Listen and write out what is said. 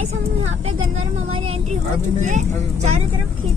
हम यहाँ पे गन्नवर में हमारी एंट्री हो चुकी है। चारों तरफ खेत।